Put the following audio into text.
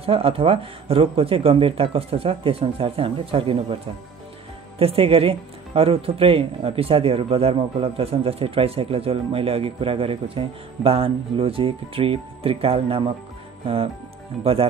अथवा रोगको चाहिँ गम्भीरता कस्तो छ त्यसअनुसार चाहिँ हामीले छर्किनुपर्छ। त्यस्तै गरी अरू थुप्रै विषादीहरू बजारमा उपलब्ध छन्, जस्तै ट्राइसाइक्लोजोल मैले अघि कुरा गरेको चाहिँ बान, लोजिक, ट्रिप, त्रिकाल नामक बजार।